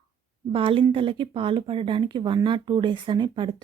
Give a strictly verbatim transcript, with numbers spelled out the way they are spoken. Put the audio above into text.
బాలింతలకి పాలు పడడానికి one or two days అనే పడుతుంది.